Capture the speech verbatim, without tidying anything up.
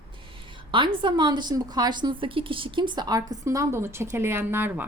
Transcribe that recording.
Aynı zamanda şimdi bu karşınızdaki kişi kimse arkasından da onu çekeleyenler var.